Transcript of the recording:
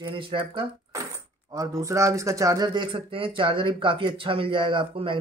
Chain strap का। और दूसरा आप इसका चार्जर देख सकते हैं, चार्जर भी काफ़ी अच्छा मिल जाएगा आपको।